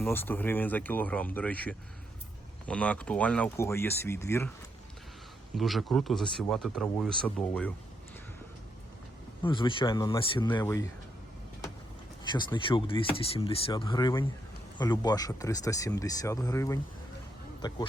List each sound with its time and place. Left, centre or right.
0.0 s speech: centre
5.5 s speech: centre
9.4 s speech: centre
12.2 s speech: centre